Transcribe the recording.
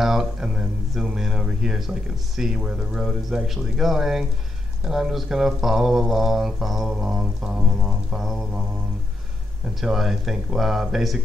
Out and then zoom in over here so I can see where the road is actually going. And I'm just going to follow along, follow along, follow along, follow along until I think, well, basically.